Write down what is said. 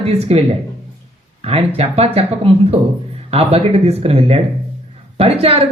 తీసుకువెళ్ళాడు. ఆయన చెప్పక ముందు ఆ బకెట్ తీసుకుని వెళ్ళాడు. పరిచారకుడు.